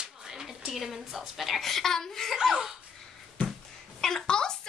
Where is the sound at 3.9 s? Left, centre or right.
Centre.